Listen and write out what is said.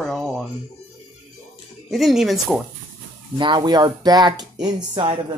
At all. They didn't even score. Now we are back inside of the